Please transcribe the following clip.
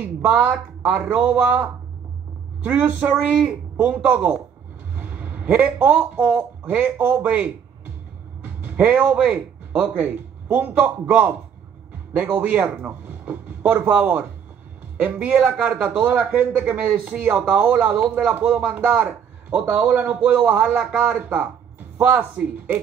feedback@treasury.gov. G-O-O-G-O-B. G-O-B, ok, punto gov, de gobierno. Por favor, envíe la carta a toda la gente que me decía: Otaola, ¿dónde la puedo mandar? Otaola, no puedo bajar la carta. Fácil.